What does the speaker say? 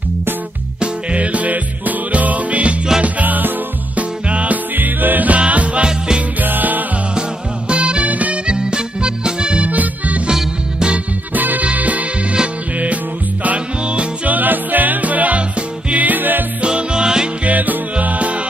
Él es puro michoacano, nacido en Apatzingán. Le gustan mucho las hembras y de eso no hay que dudar.